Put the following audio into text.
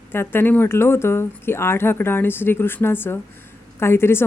त्यात त्याने म्हटलं होतं की 8 आकडा आणि श्रीकृष्णाचं काहीतरी.